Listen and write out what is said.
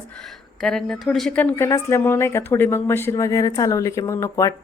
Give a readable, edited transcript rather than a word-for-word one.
कारण थोडीशी कणकण असल्यामुळं नाही का थोडी मग मशीन वगैरे चालवली की मग नको वाटतं.